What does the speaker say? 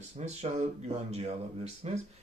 Şahı güvenceye alabilirsiniz.